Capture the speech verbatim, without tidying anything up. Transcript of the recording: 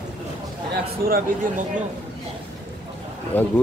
هناك صورة فيديو مبنو.